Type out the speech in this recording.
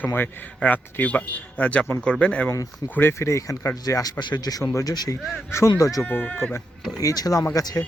সময় রাত্রি যাপন করবেন এবং ঘুরে ফিরে এখানকার যে আশপাশের যে সৌন্দর্য, সেই সৌন্দর্য উপভোগ করবেন। তো এই ছিল আমার কাছে।